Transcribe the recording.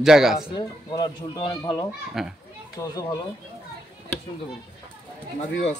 জায়গা আছে। গলার ঝুলটা অনেক ভালো। হ্যাঁ, চোচও ভালো, খুব সুন্দর গরু। নাভিও আছে।